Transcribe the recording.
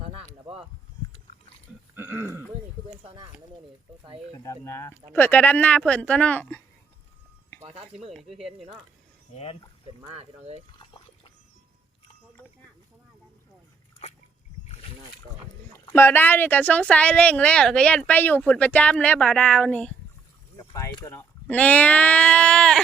สาวน้ำนะบ่ มื้อนี้คือเป็นสาวน้ำนะมื้อนี้สงสัย เพิ่นดำนา เพิ่นกระดำหน้าเพิ่นตัวเนาะ ว่า3-4มื้อนี่คือเห็นอยู่เนาะ เห็น ขึ้นมาพี่น้องเอ้ย ดำนาก่อน บ่าวดาวนี่ก็สงสัยเร่งแล้วแล้วก็ยันไปอยู่ผุดประจำแล้วบ่าวดาวนี่ กับไปตัวเนาะ แน่